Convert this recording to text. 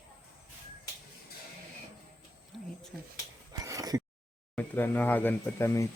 मित्रांनो, हा गणपती आम्ही.